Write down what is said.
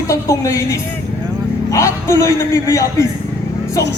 Tantong nainis at tuloy namimiyapis. Sa